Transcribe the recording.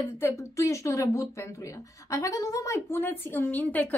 Tu ești un rebut pentru el. Așa că nu vă mai puneți în minte că